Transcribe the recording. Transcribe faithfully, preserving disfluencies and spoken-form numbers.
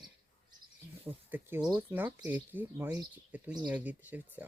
Ось такі ознаки, які мають петунія від живця.